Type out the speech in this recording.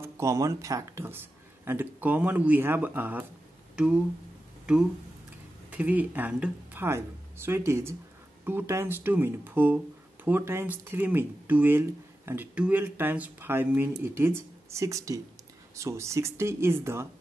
Common factors, and common we have are 2, 2, 3 and 5. So it is 2 times 2 mean 4, 4 times 3 mean 12, and 12 times 5 mean it is 60. So 60 is the